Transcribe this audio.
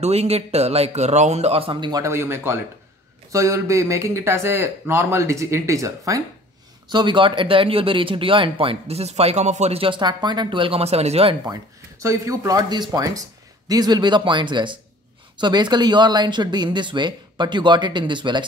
Doing it like round or something, whatever you may call it. So you will be making it as a normal integer, fine. So we got at the end, you will be reaching to your end point. This is 5 comma 4 is your start point and 12 comma 7 is your end point. So if you plot these points, these will be the points, guys. So basically your line should be in this way, but you got it in this way, like.